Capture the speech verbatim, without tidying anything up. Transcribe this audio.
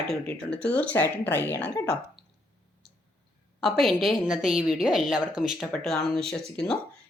കിട്ടിയിട്ടുണ്ട്. തീർച്ചയായിട്ടും ട്രൈ ചെയ്യണം കേട്ടോ. അപ്പോൾ എന്റെ ഇന്നത്തെ ഈ വീഡിയോ എല്ലാവർക്കും ഇഷ്ടപ്പെട്ടു കാണുമെന്ന് വിശ്വസിക്കുന്നു.